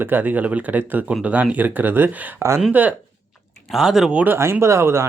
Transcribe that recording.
அதிக அளவில் கிடைத்து கொண்டு தான் இருக்கிறது. அந்த ஆதரவோடு 50வது.